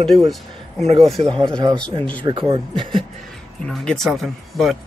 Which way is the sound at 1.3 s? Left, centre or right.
Centre.